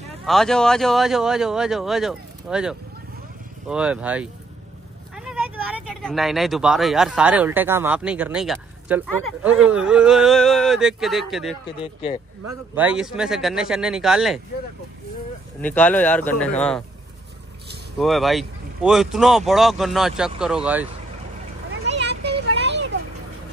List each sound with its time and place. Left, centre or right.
0.2 s speech: centre
11.6 s speech: centre
12.7 s speech: centre
15.6 s speech: centre
17.9 s speech: centre
21.8 s a sound: right